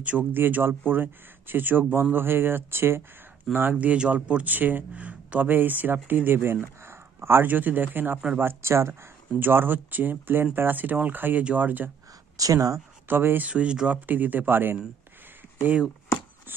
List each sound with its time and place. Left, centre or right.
0.0 s speech: right
3.5 s speech: right
12.4 s speech: right
13.1 s speech: right
13.5 s speech: centre